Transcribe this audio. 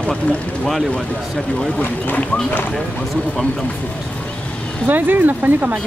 Tu wale waandikishaji wawepo vituoni kwa muda mrefu, wasiwepo kwa muda mfupi. Zoezi hili linafanyika.